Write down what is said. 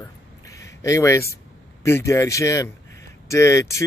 Anyways, Big Daddy Shin, day 2.